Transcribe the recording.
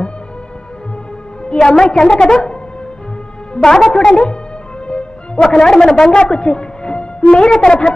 ఈ అమ్మాయి చంద్ర కదా, బాగా చూడండి. ఒకనాడు మన బంగ్లాకొచ్చి మీరే తన భర్త.